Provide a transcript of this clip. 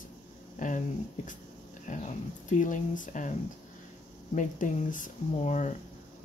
and feelings and make things more.